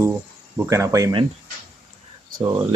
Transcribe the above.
Book an appointment. So.